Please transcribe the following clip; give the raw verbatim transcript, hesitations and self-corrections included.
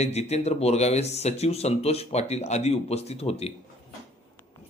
जितेंद्र बोरगावे, सचिव संतोष पाटील आदी उपस्थित होते.